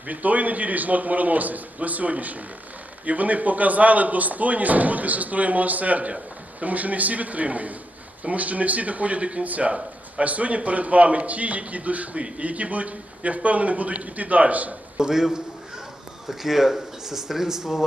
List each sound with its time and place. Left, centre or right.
0.1 s speech: right
14.9 s speech: centre